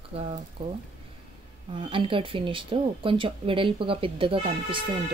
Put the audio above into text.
Uncut ఫినిష్తో కొంచెం వెడల్పుగా పెద్దగా కనిపిస్తూ ఉంటుంది.